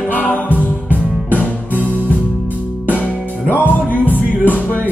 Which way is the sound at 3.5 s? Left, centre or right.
Left.